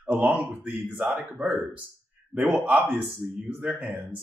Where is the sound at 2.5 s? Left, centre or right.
Right.